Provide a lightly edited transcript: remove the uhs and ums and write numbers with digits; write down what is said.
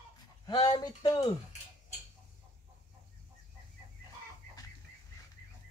24.